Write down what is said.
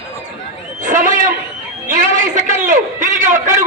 సమయం 20 సెకండ్లు. తిరిగి ఒక్కడుగు.